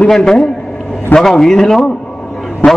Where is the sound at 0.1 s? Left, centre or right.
Centre.